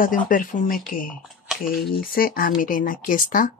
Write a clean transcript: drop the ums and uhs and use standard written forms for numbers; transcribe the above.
De un perfume que hice. Ah, miren, aquí está.